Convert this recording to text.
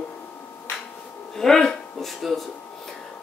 Gostoso.